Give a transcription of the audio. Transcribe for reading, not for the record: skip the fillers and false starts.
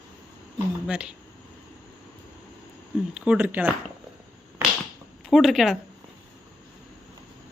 ಹ್ಞೂ, ಬರ್ರಿ. ಹ್ಞೂ, ಕೂಡ್ರಿ ಕೆಳಗೆ, ಕೂಡ್ರಿ ಕೆಳಗೆ.